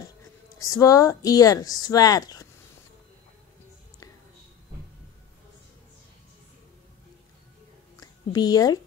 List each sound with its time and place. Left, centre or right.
0.6 s speech: centre
8.0 s a woman's voice: centre